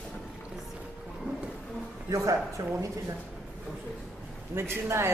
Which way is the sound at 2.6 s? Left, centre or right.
Right.